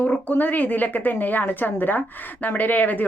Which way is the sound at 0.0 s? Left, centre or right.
Left.